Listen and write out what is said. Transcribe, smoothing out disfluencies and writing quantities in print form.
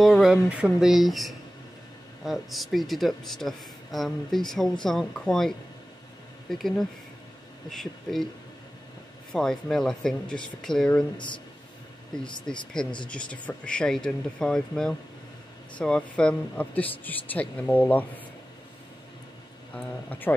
From the speeded up stuff, these holes aren't quite big enough. They should be 5mm, I think, just for clearance. These pins are just a shade under 5mm. So I've just taken them all off. I tried.